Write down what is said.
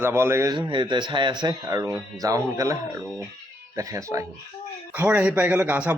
যাব লাগে, সেইটোৱে চাই আছে আৰু যাওঁ সোনকালে আৰু দেখাই আছোঁ আহি। ঘৰ আহি পাই গ'লো, গা চা।